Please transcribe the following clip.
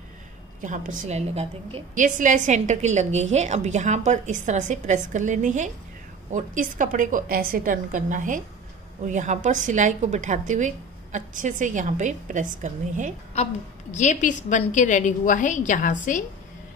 यहाँ पर सिलाई लगा देंगे। ये सिलाई सेंटर की लग गई है। अब यहाँ पर इस तरह से प्रेस कर लेनी है और इस कपड़े को ऐसे टर्न करना है और यहाँ पर सिलाई को बिठाते हुए अच्छे से यहाँ पे प्रेस करनी है। अब ये पीस बन के रेडी हुआ है। यहाँ से।